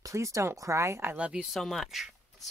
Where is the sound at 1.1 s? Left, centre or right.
Centre.